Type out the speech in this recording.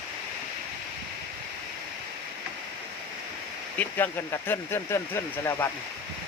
ติดเครื่องขึ้นก็เทิ่นเทิ่นเทิ่นเทิ่นซะแล้วบัดนี้